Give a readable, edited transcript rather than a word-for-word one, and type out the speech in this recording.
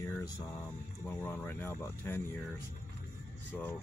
Years. The one we're on right now about 10 years. So.